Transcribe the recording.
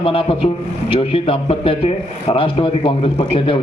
मनापासून जोशी दाम्पत्याचे राष्ट्रवादी काँग्रेस पक्षाच्या.